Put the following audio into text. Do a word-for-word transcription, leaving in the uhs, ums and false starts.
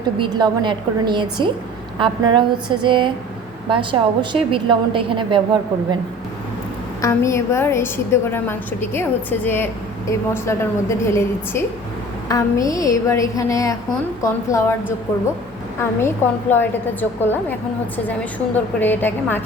একটু বিট লবণ অ্যাড করে নিয়েছি। আপনারা হচ্ছে যে বাসায় অবশ্যই বিট লবণটা এখানে ব্যবহার করবেন। আমি এবার এই সিদ্ধ করা মাংসটিকে হচ্ছে যে এই মশলাটার মধ্যে ঢেলে দিচ্ছি। আমি এবার এখানে এখন কর্নফ্লাওয়ার যোগ করব। আমি কর্নফ্লাওয়ার এটাতে যোগ করলাম। এখন হচ্ছে যে আমি সুন্দর করে এটাকে মাখিয়ে।